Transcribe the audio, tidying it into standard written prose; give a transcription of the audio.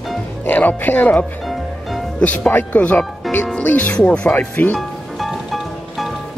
And I'll pan up. The spike goes up at least 4 or 5 feet.